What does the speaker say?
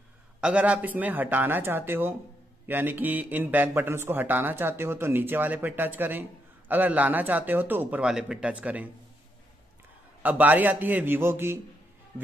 अगर आप इसमें हटाना चाहते हो, यानी कि इन बैक बटन्स को हटाना चाहते हो तो नीचे वाले पे टच करें, अगर लाना चाहते हो तो ऊपर वाले पे टच करें। अब बारी आती है वीवो की।